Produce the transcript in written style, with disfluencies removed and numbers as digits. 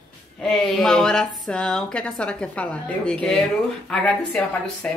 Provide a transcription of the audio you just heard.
Uma oração. O que é que a senhora quer falar? Eu Diga quero agradecer ao Papai do Céu.